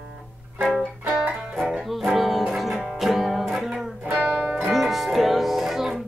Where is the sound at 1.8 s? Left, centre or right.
Centre.